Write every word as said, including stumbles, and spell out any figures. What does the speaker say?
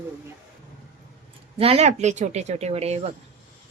बघूया. झाले आपले छोटे छोटे वडे बघा.